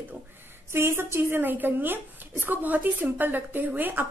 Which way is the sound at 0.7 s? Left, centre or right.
Right.